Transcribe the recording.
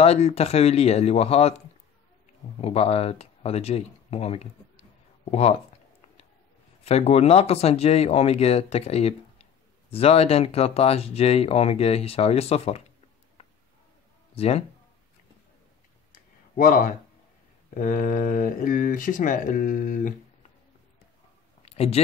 التخيلية اللي هو هذا، وبعد هذا j مو اوميجا، وهذا، فيقول ناقصا j omega تكعيب زائدا 13 j omega يساوي 0. زين، وراها شو اسمه ال j.